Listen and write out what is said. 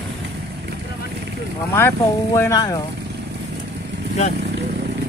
Lemahe po enak ya. Jan.